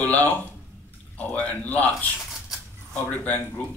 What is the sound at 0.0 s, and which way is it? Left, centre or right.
Speech, left.